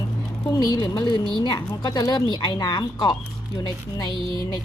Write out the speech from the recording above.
พรุ่งนี้หรือมะรืนนี้เนี่ยมันก็จะเริ่มมีไอน้ำเกาะอยู่ใน